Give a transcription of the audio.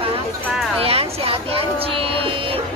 Ayan, si Ate Angie.